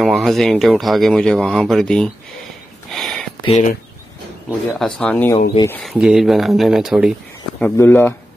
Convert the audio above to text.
वहाँ से ईंटें उठा के मुझे वहाँ पर दी, फिर मुझे आसानी हो गई गेज बनाने में थोड़ी। अब्दुल्ला।